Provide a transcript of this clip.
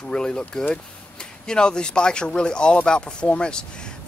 Really look good. You know, these bikes are really all about performance.